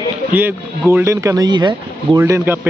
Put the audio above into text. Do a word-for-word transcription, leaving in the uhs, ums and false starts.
ये गोल्डन का नहीं है, गोल्डन का।